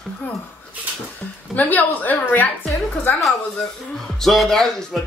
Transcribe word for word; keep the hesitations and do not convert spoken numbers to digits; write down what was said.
Maybe I was overreacting because I know I wasn't. So guys, it's my